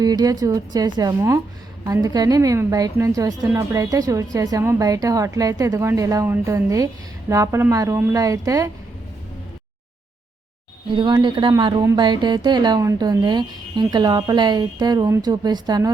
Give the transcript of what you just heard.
Video shoot చేసాము. అందుకని మేము బయట నుంచి వస్తున్నప్పుడు అయితే షూట్ చేసాము. బయట హోటల్ అయితే ఇదిగోండి ఇలా ఉంటుంది. లోపల మా రూమ్లో అయితే ఇదిగోండి ఇక్కడ మా రూమ్ బయట అయితే ఇలా ఉంటుంది. ఇంకా లోపల అయితే రూమ్ చూపిస్తాను.